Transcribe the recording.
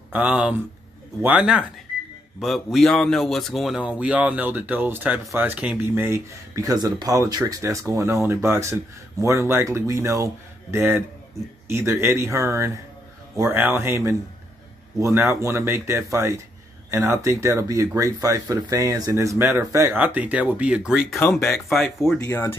Why not? But we all know what's going on. We all know that those type of fights can't be made because of the politics that's going on in boxing. More than likely, we know that either Eddie Hearn or Al Haymon will not want to make that fight. And I think that'll be a great fight for the fans. And as a matter of fact, I think that would be a great comeback fight for Deontay.